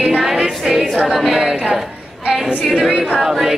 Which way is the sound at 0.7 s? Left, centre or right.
Centre.